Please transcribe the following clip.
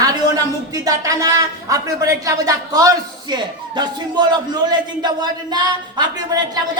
નારીઓના મુક્તિદાતાના આપણી ઉપર એટલા બધા કર્સ છે. The symbol of knowledge in the વર્લ્ડના આપણી ઉપર એટલા બધા.